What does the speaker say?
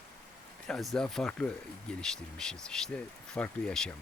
Biraz daha farklı geliştirmişiz işte. Farklı yaşam.